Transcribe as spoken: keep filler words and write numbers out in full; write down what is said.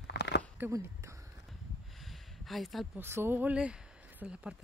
Qué bonito. Ahí está el pozole. Esta es la parte.